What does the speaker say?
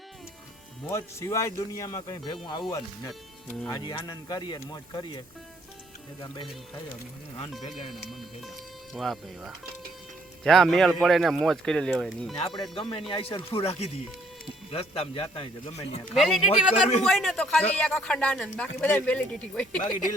મોજ સિવાય દુનિયામાં કઈ ભેગું આવવાનું નથી. આજે આનંદ કરીએ ને મોજ કરીએ, ભેગા બેસીને ખાઈએ, અન્ન ભેગા એના મન ભેગા. વાહ ભાઈ વાહ, જ્યાં મેળ પડે ને મોજ કરી લેવાય નહીં. ને આપણે ગમે ની આઈસર રાખી દઈએ, રસ્તામાં જાતા હોય તો ગમે ત્યાં ખાવું, મોજ વેલિડિટી વગરનું કરવી. હોય ને તો ખાલી એક અખંડ આનંદ, બાકી બધા વેલિડિટી હોય. બાકી.